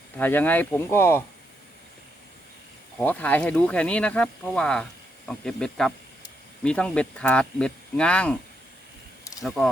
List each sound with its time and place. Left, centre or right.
0.2 s speech: centre
3.0 s speech: centre
9.4 s speech: centre